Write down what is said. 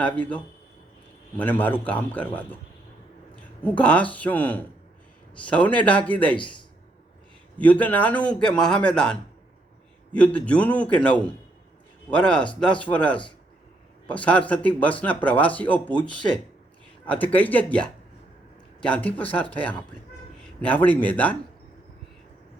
બનાવી દો, મને મારું કામ કરવા દો. હું ઘાસ છું, સૌને ઢાંકી દઈશ. યુદ્ધ નાનું કે મહામેદાન, યુદ્ધ જૂનું કે નવું, વરસ 10 વરસ પસાર થતી બસના પ્રવાસીઓ પૂછશે, આ તે કઈ જગ્યા, ક્યાંથી પસાર થયા આપણે, ને આ વળી મેદાન?